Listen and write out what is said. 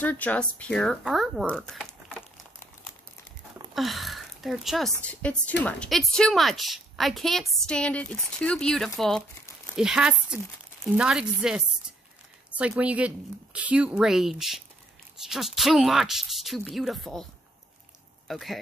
They're just pure artwork. Ugh, they're just, it's too much. It's too much. I can't stand it. It's too beautiful. It has to not exist. It's like when you get cute rage. It's just too much. It's too beautiful. Okay.